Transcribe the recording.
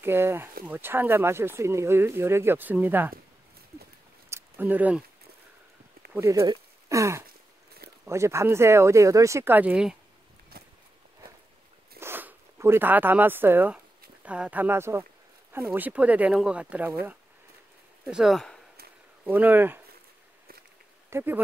뭐 차 한잔 마실 수 있는 여력이 없습니다. 오늘은 보리를 어제 밤새 어제 8시까지 보리 다 담았어요. 다 담아서 한 50포대 되는 것 같더라고요. 그래서 오늘 택배.